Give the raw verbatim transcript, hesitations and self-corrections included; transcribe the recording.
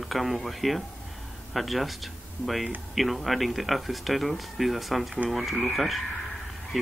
Come over here, adjust by you know adding the axis titles. These are something we want to look at.